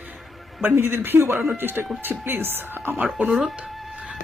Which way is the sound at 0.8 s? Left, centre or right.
Right.